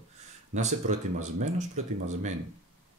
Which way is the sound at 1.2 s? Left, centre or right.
Centre.